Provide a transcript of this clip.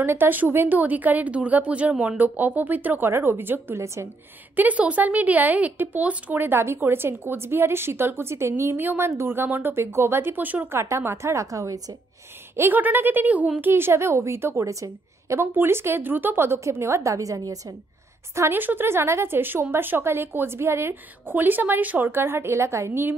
নেতা শুভেন্দু অধিকারীর দুর্গাপুজোর মণ্ডপ অপবিত্র করার অভিযোগ তুলেছেন। তিনি সোশ্যাল মিডিয়ায় একটি পোস্ট করে দাবি করেছেন, কোচবিহারের শীতলকুচিতে নির্মীয়মান দুর্গা মণ্ডপে গবাদি পশুর কাটা মাথা রাখা হয়েছে। এই ঘটনাকে তিনি হুমকি হিসাবে অভিহিত করেছেন এবং পুলিশকে দ্রুত পদক্ষেপ নেওয়ার দাবি জানিয়েছেন। স্থানীয় সূত্রে জানা গেছে, সোমবার সকালে কোচবিহারের খলিসামারি সরকারহাট এলাকায়